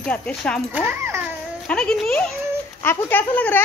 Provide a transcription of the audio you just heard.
के आते हैं शाम को, है ना गिन्नी? आपको कैसा लग रहा है?